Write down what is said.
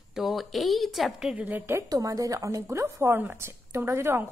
তো এই chapter related তোমাদের অনেকগুলো ফর্ম আছে। তোমরা যদি অঙ্ক